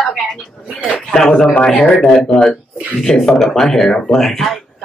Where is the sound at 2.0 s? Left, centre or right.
Centre.